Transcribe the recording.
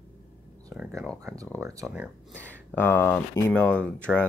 Sorry, I got all kinds of alerts on here. Email address.